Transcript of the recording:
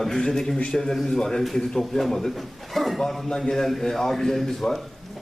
Düzce'deki müşterilerimiz var. Herkesi toplayamadık. Bartın'dan gelen abilerimiz var.